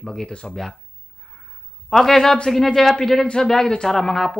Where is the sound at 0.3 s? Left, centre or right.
Left.